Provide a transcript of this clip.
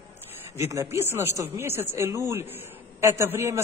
Ведь написано, что в месяц Элуль это время